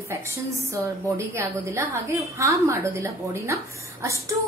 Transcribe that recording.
Infections ಬಾಡಿಗೆ ಆಗೋದಿಲ್ಲ, ಹಾಗೆ ಹಾರ್ಮ್ ಮಾಡೋದಿಲ್ಲ ಬಾಡಿನ ಅಷ್ಟು.